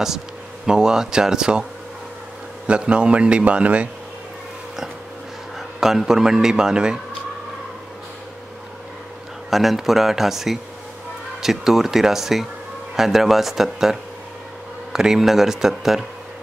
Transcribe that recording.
Mahuva 400, Lucknow Mandi 92, Kanpur Mandi 92, Anantapura 88, Chittoor 83, Hyderabad 77, Karimnagar 77।